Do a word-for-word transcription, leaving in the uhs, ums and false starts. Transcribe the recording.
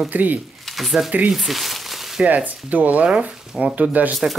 Внутри за тридцать пять долларов. Вот тут даже такая.